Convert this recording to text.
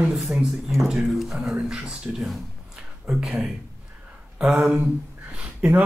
Of things that you do and are interested in. Okay. In